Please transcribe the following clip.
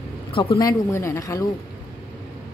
ขอคุณแม่ดูมือหน่อยนะคะลูก